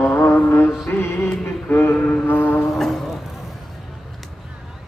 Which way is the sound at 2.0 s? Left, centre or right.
Left.